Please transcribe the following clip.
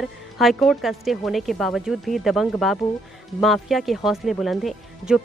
High court का stay होने के बावजूद भी दबंग बाबू माफिया के हौसले बुलंद हैं, जो।